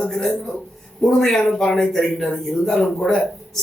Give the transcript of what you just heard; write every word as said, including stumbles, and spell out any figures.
கிரகங்களும் முழுமையான பலனை தருகின்றன. இருந்தாலும் கூட.